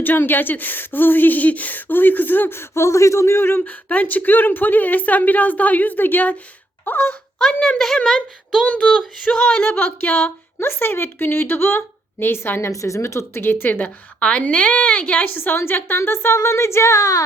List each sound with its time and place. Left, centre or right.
0.0 s speech: left
3.8 s speech: left
7.3 s a woman's voice: centre
8.6 s a woman's voice: centre
9.6 s a woman's voice: left
14.2 s a woman's voice: centre
15.4 s a woman's voice: left